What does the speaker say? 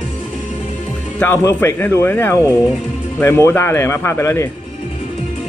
จะเอา perfect ให้ดูนะเนี่ยโอ้โหเลยโมได้เลยมาพลาดไปแล้วนี่